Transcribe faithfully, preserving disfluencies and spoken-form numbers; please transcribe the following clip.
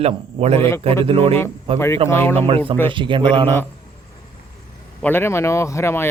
വളരെ കരുതലോടെയും പവിത്രമായും നമ്മൾ സംരക്ഷിക്കേണ്ടതാണ്. വളരെ മനോഹരമായ.